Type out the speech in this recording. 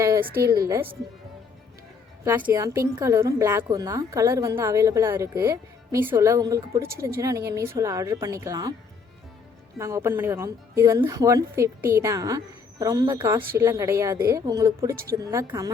Steel இல்லை, plastic தான். Pink கலரும் பிளாக்கும் தான். கலர் வந்து அவைலபிளாக இருக்குது மீஷோவில். உங்களுக்கு பிடிச்சிருந்துச்சுன்னா நீங்கள் மீஷோவில் ஆர்டர் பண்ணிக்கலாம். நாங்கள் ஓப்பன் பண்ணி வரோம். இது வந்து 150 தான், ரொம்ப காஸ்ட்லிலாம் கிடையாது. உங்களுக்கு பிடிச்சிருந்தா கமெண்ட்.